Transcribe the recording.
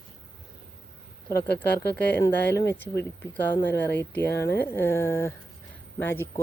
തുടക്കക്കാർക്കൊക്കെ എന്തായാലും വെച്ച് പിടിപ്പിക്കാവുന്ന ഒരു വെറൈറ്റിയാണ് മാജിക്.